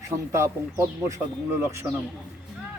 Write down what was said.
সন্তাপং পদ্ম সদ্গুণ লক্ষণম।